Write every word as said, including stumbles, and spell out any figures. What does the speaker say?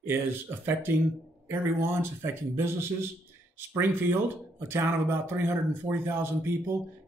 is affecting everyone, it's affecting businesses. Springfield, a town of about three hundred forty thousand people,